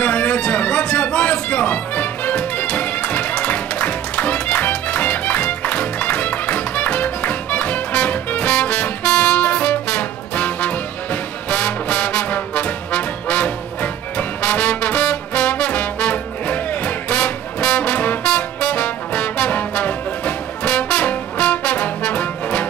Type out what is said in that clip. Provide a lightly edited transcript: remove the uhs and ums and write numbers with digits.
Roger Myerscough.